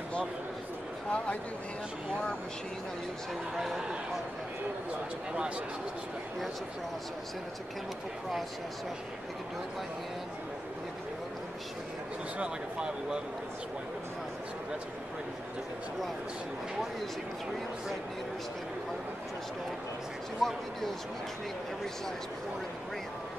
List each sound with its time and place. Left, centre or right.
1.1 s speech: centre
3.5 s a man's voice: centre
12.4 s speech: centre
20.4 s a man's voice: centre